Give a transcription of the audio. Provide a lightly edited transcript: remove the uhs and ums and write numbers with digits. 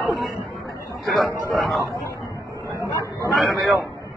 这个很好，买了没有？